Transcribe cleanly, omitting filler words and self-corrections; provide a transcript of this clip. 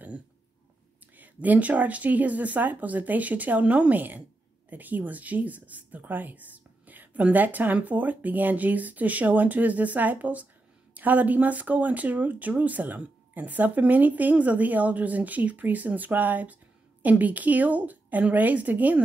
Then charged he his disciples that they should tell no man that he was Jesus the Christ. From that time forth began Jesus to show unto his disciples how that he must go unto Jerusalem and suffer many things of the elders and chief priests and scribes, and be killed and raised again.